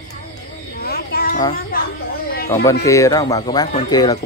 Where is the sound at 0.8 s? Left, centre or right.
Left.